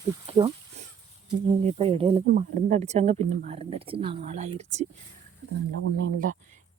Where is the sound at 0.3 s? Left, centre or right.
Centre.